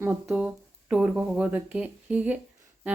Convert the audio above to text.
ಮತ್ತು ಟೂರ್ಗೆ ಹೋಗೋದಕ್ಕೆ ಹೀಗೆ.